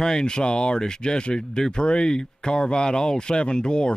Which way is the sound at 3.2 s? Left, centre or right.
Left.